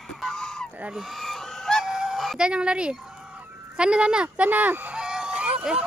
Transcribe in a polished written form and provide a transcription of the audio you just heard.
Tak lari. Kita jangan lari. Sana, sana, sana. Eh.